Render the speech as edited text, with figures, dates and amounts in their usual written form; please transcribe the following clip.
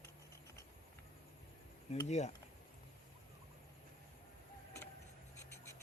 เนื้อเยื่อ